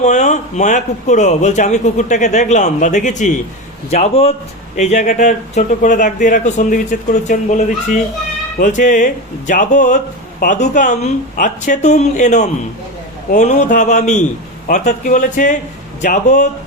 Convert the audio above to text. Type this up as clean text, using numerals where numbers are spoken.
ময়া কুকুর, বলছে আমি কুকুরটাকে দেখলাম বা দেখেছি। যাবৎ, এই জায়গাটা ছোট করে দাগ দিয়ে রাখো, সন্ধি বিচ্ছেদ করে উচ্চারণ বলে দিচ্ছি। বলছে যাবৎ পাদুকাম আচ্ছেতুম এনম অনুধাবামি, অর্থাৎ কি বলেছে, যাবৎ।